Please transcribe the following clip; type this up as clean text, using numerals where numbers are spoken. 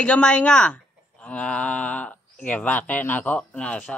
Gamay nga. Ang gibati nako nasa.